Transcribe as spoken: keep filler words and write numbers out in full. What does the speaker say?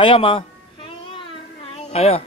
还要吗？还要还要。